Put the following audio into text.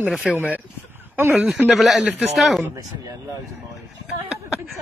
I'm going to film it. I'm going to never let her lift this down. On this, yeah, loads of mileage. I haven't been.